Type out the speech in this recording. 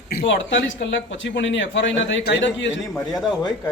તો 48 કલાક પછી પણ એની એફઆરઆઈ ના થઈ, કાયદાકીય છે. એની મર્યાદા હોય.